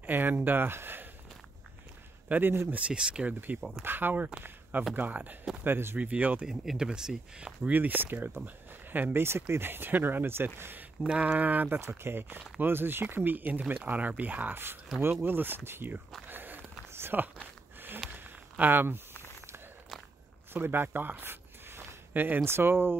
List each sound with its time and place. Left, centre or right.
0.0 s speech: right
2.2 s speech: right
2.7 s speech: centre
3.8 s speech: right
5.6 s speech: right
5.9 s speech: right
6.4 s speech: centre
7.6 s speech: right
11.1 s speech: centre
11.8 s speech: right
16.3 s a sound: right
20.5 s a sound: right
22.4 s speech: right